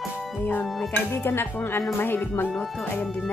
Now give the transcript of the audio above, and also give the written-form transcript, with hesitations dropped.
Ayun, may kaibigan akong ano, mahilig magluto. Ayan din.